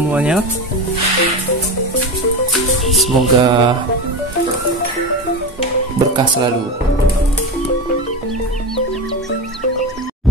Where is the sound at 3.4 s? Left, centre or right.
Centre.